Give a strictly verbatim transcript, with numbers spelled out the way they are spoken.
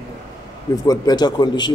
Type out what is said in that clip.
We've got better conditions.